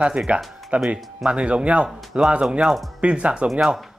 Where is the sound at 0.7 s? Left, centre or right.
Right.